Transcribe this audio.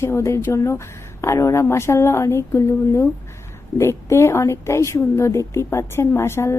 ওদের জন্য। আর ওরা মাশাআল্লাহ অনেক গুলুগুলু, দেখতে অনেকটাই সুন্দর, দেখতেই পাচ্ছেন মাশাআল্লাহ।